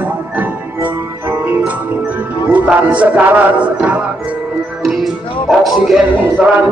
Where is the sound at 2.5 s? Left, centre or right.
Centre.